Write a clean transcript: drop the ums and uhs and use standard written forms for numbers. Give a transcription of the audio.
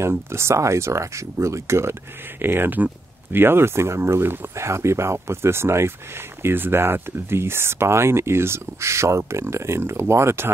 the size are actually really good. And the other thing I'm really happy about with this knife is that the spine is sharpened, and a lot of